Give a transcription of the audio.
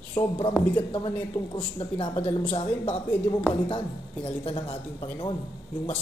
Sobrang bigat naman itong krus na pinapadala mo sa akin, baka pwede mong palitan. Pinalitan ng ating Panginoon. Yung mas